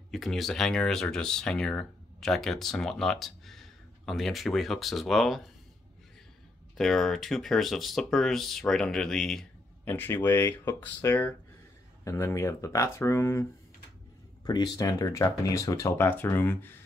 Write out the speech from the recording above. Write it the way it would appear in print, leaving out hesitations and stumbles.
You can use the hangers or just hang your jackets and whatnot on the entryway hooks as well. There are two pairs of slippers right under the entryway hooks there. And then we have the bathroom, pretty standard Japanese hotel bathroom.